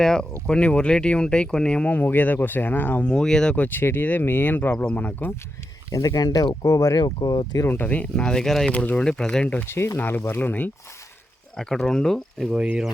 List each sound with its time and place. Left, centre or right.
0.0 s speech: centre
1.9 s speech: left
3.1 s speech: centre
3.5 s speech: left
3.8 s speech: left
5.9 s speech: left
7.7 s speech: left
8.2 s speech: centre
8.7 s speech: left
9.6 s speech: left
10.0 s speech: left
11.5 s speech: centre
12.5 s speech: centre